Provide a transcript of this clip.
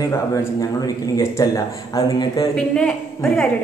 അഭിമാനിച്ചു. ഞങ്ങൾ ഒരിക്കലും ഗസ്റ്റ് അല്ല. അത് നിങ്ങൾക്ക് പിന്നെ ഒരു കാര്യം.